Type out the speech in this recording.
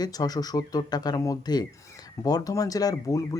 670 টাকার মধ্যে। বর্ধমান জেলার বুলবুলি।